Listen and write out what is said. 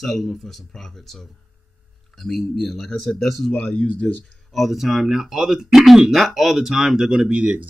Selling them for some profit. So, I mean, yeah, like I said, this is why I use this all the time. Now, not all the time they're going to be the